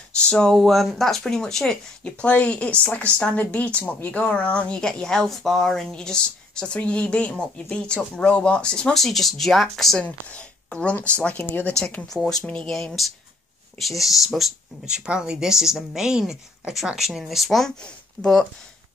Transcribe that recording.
So that's pretty much it. You play, it's like a standard beat 'em up. You go around, you get your health bar, and it's a 3D beat 'em up. You beat up robots. It's mostly just jacks and grunts like in the other Tekken Force minigames, which apparently this is the main attraction in this one. But